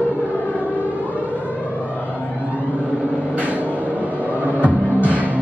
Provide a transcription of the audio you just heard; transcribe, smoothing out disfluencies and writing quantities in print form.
(no speech)